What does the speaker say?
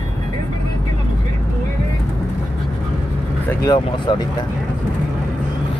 Aquí vamos ahorita.